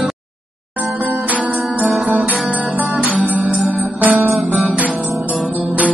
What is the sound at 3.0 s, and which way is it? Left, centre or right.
Music, right.